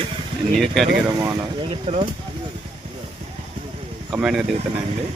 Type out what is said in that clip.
New category విమానాలు కంబైన్గా దిగుతున్నాయండి.